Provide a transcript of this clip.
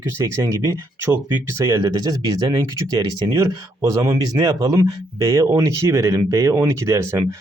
880 gibi çok büyük bir sayı elde edeceğiz. Bizden en küçük değer isteniyor. O zaman biz ne yapalım? B'ye 12'yi verelim. B'ye 12 dersem.